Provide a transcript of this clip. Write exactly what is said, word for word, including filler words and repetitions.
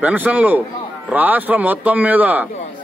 పెన్షన్లు రాష్ట్రం మొత్తం మీద.